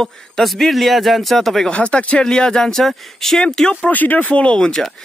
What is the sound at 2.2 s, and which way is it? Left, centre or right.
Speech, centre.